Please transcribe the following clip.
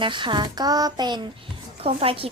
นะคะก็เป็นโคมไฟคริส